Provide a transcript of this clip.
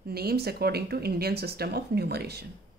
Names according to Indian system of numeration.